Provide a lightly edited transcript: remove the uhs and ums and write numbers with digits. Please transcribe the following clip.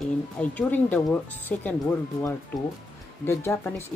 Ay during the Second World War II, the Japanese